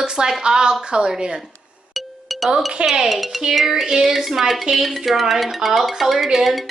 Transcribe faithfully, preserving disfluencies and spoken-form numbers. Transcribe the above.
Looks like all colored in. Okay, here is my cave drawing all colored in.